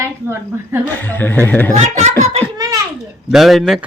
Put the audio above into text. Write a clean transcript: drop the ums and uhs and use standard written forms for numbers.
લોટ. પછી બનાવી દે. દળી.